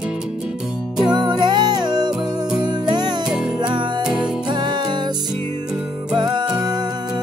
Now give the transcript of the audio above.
Don't ever let life pass you by.